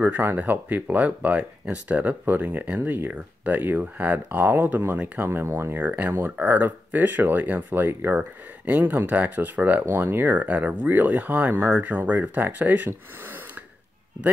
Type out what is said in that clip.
Were trying to help people out by, instead of putting it in the year that you had all of the money come in one year and would artificially inflate your income taxes for that one year at a really high marginal rate of taxation, they